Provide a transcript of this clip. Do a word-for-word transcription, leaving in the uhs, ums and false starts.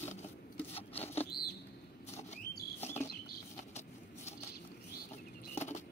(no speech)